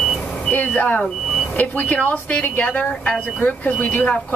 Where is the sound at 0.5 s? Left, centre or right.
Left.